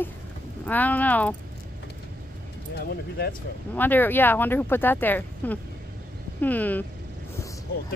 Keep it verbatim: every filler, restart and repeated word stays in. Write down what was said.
I don't know. Yeah, I wonder who that's from. I wonder, yeah, I wonder who put that there. Hmm. Hmm. Oh,